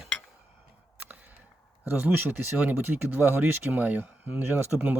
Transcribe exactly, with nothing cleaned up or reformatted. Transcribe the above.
Розлущувати сьогодні, бо тільки два горішки маю. Вже наступному.